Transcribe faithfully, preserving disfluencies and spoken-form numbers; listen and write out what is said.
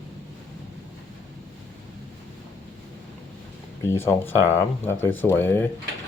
ปีสองสามนะสวยๆ